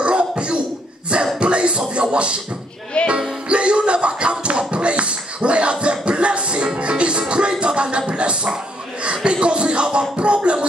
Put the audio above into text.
Rob you the place of your worship. May you never come to a place where the blessing is greater than the blesser. Because we have a problem.